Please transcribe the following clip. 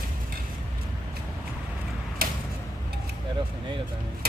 Rojo y negro también.